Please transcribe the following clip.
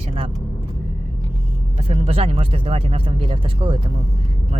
По своєму бажанню можете здавати на автомобілі автошколи, тому.